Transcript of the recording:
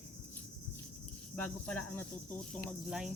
Bago pala ang natututong mag-line.